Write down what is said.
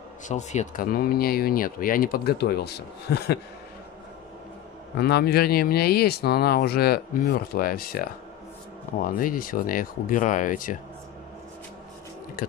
Салфетка, но у меня ее нету, я не подготовился. Она, вернее, у меня есть, но она уже мертвая вся. Вон, видите, вот я их убираю, эти.